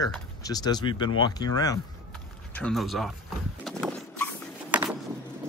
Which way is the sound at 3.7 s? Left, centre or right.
Centre.